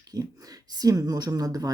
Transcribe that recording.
7 множимо на 2.